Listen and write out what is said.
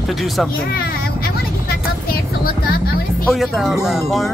To do something. Yeah, I want to get back up there to look up. I want to see. Oh, you got the barn.